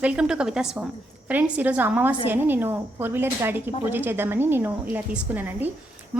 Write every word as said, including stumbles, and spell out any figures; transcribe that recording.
Welcome to Kavitha's home. Friends, ఈరోజు అమావాస్య అని నేను ఫోర్ వీలర్ గాడికి పూజ చేద్దామని నేను ఇలా తీసుకున్నానండి.